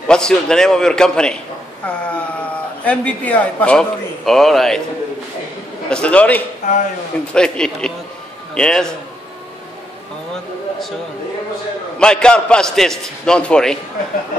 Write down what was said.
What's the name of your company? NBPI, Pasadori. Okay. All right. Pasadori? Ayo. Yes. My car passed test, don't worry.